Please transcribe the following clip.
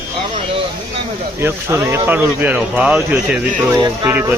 191 રૂપિયાનો ભાવ થયો છે મિત્રો પીળી.